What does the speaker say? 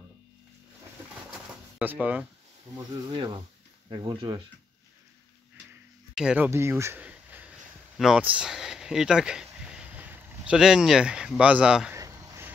Zaspałem? To może już wyjebał, jak włączyłeś. Się robi już noc. I tak codziennie baza.